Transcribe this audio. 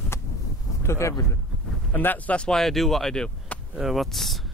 Took everything. And that's why I do what I do. What's...